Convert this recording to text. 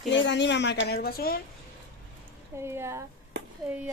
Plate আনিম আমাৰ কাৰণে, ৰ'বাচোন। এয়া।